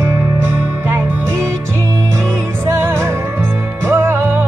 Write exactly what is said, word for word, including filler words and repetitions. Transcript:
Thank you, Jesus, for all.